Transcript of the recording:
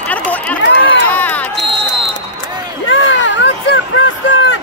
Attaboy, attaboy. Yeah, good job. Yeah, that's it, Preston!